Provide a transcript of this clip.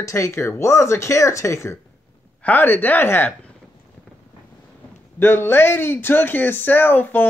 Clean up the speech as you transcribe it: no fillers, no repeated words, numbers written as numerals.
Caretaker was a caretaker. How did that happen? The lady took his cell phone.